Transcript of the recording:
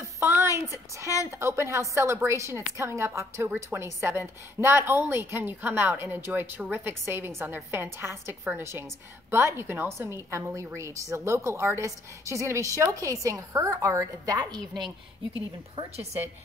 Fine's 10th open house celebration. It's coming up October 27th. Not only can you come out and enjoy terrific savings on their fantastic furnishings, but you can also meet Emily Reed. She's a local artist. She's going to be showcasing her art that evening. You can even purchase it.